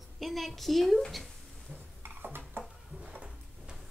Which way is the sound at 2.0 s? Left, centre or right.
Right.